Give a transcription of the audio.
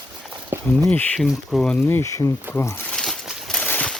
Онищенко, Онищенко.